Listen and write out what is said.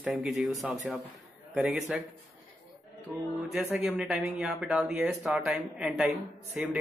Time की चाहिए उस हिसाब से आप करेंगे सिलेक्ट। तो जैसा कि हमने टाइमिंग यहाँ पे डाल दिया है, start time end time same।